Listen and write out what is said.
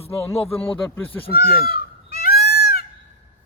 No, nowy model PlayStation 5.